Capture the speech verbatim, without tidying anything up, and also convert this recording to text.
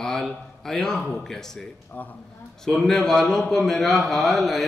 हाल अयां हो कैसे, सुनने वालों को मेरा हाल।